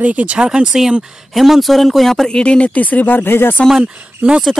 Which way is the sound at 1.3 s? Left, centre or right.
Centre.